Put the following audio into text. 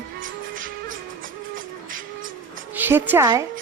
সে চায়।